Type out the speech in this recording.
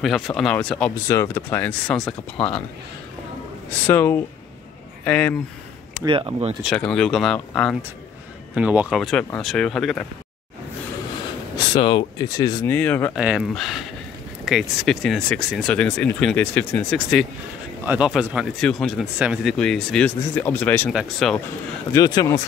We have an hour to observe the planes. Sounds like a plan. So, yeah, I'm going to check on Google now and then I'll walk over to it and I'll show you how to get there. So it is near gates 15 and 16, so I think it's in between gates 15 and 60. It offers apparently 270 degrees views. This is the observation deck. So the other terminals